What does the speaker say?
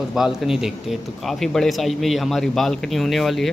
और बालकनी देखते हैं। तो काफ़ी बड़े साइज में ये हमारी बालकनी होने वाली है।